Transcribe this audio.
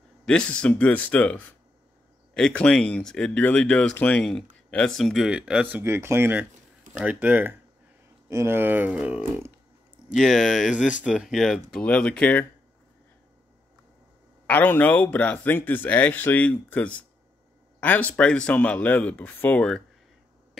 This is some good stuff. It cleans. It really does clean. That's some good cleaner right there. And yeah, is this the leather care? I don't know, but I think this actually, because I have sprayed this on my leather before,